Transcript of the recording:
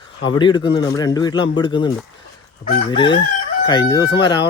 അവിടെ എടുക്കുന്നുണ്ട്. നമ്മുടെ രണ്ട് വീട്ടിലും അമ്പ് എടുക്കുന്നുണ്ട്. അപ്പോൾ ഇവർ കഴിഞ്ഞ ദിവസം വരാൻ.